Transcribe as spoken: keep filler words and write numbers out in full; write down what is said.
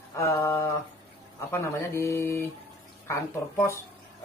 uh, apa namanya di kantor pos.